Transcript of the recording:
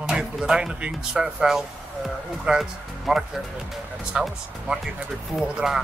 Meer voor de reiniging, zwerfvuil, onkruid, markten en de schouwers. Martin heb ik voorgedragen.